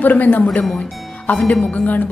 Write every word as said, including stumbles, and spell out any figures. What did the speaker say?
പുറമെ നമ്മുടെ മോൻ, അവന്റെ മുഖം കാണുമ്പോൾ.